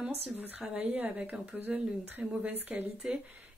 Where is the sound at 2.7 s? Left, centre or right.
Centre.